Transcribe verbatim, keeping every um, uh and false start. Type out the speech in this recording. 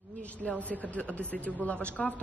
Ніч для усіх одеситів була важка.